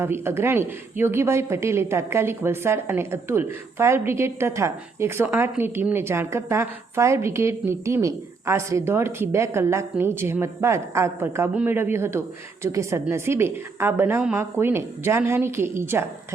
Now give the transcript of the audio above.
અગ્રણી યોગીભાઈ પટેલે તાત્કાલિક વલસાડ અને અતુલ ફાયર બ્રિગેડ તથા 108ની ટીમને જાણ કરતા ફાયર બ્રિગેડની ટીમે આશરે 1.5થી 2 કલાકની જહેમત બાદ આગ પર કાબૂ મેળવ્યો હતો. જોકે સદનસીબે આ બનાવમાં કોઈને જાનહાનિ કે ઈજા થઈ.